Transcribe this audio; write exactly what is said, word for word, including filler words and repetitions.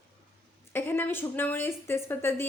এখানে আমি শুকনো মরিচ, তেজপাতা দিয়ে।